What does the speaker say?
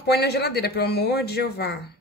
Põe na geladeira, pelo amor de Jeová.